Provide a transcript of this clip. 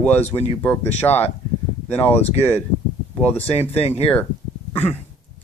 Was when you broke the shot, then all is good. Well, the same thing here.